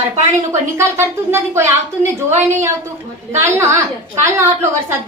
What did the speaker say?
પાણીનો કોઈ નિકાલ કરતું જ નથી, કોઈ આવતું જ નહીં, જોવાય નહીં આવતું. કાલનો આટલો વરસાદ.